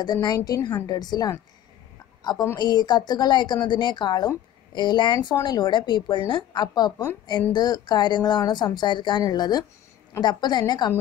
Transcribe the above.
1900s-ലാണ്. അപ്പം ഈ കത്തുകൾ അയക്കുന്നതിനേക്കാളും ലാൻഡ് ഫോണിലൂടെ പീപ്പിളിന് അപ്പം എന്ത് കാര്യങ്ങളാണോ സംസാരിക്കാനുള്ളത് അതപ്പം തന്നെ.